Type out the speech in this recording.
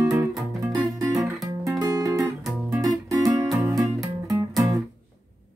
(no speech)